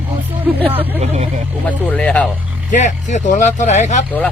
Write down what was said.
กูมาสู้แล้ว เจ๊ซื้อตัวละเท่าไหร่ครับ ตัวละ